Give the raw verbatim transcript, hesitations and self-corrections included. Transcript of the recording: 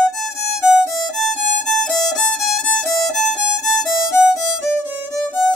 (no speech)